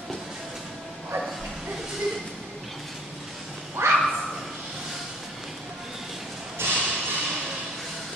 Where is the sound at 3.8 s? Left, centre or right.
Right.